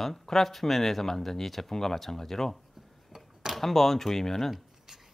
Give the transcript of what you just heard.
크래프트맨에서 만든 이 제품과 마찬가지로 한번 조이면은.